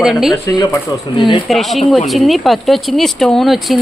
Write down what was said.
ఇదండి. క్రషింగ్ లో పట్టు వస్తుంది. ఇది క్రషింగ్ వచ్చింది, పట్టు వచ్చింది, స్టోన్ వచ్చింది.